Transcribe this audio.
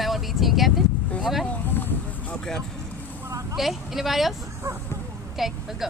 I want to be team captain? Anybody? I'm captain. Okay, anybody else? Okay, let's go.